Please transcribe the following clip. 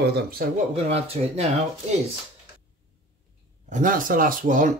Of them. So what we're going to add to it now is, and that's the last one.